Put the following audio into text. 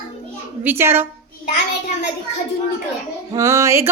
વિચારો. ટામેટામાંથી ખજૂર નીકળ્યા. હા, એ.